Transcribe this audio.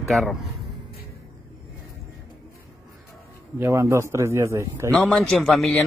Carro. Ya van 2, 3 días de caída. No manchen, familia.